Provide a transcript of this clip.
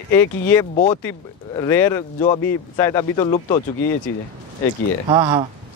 एक ये बहुत ही रेयर, जो अभी शायद अभी तो लुप्त हो चुकी है ये चीज़ें, एक ये है। हाँ हाँ।